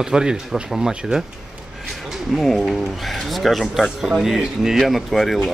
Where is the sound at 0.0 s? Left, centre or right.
Centre.